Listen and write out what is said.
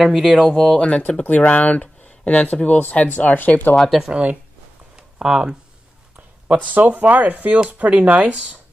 Intermediate oval, and then typically round, and then some people's heads are shaped a lot differently. But so far, it feels pretty nice.